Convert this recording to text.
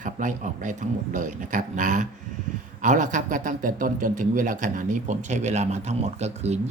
ขับไล่ออกได้ทั้งหมดเลยนะครับนะ เอาละครับก็ตั้งแต่ต้นจนถึงเวลาขณะนี้ผมใช้เวลามาทั้งหมดก็คือ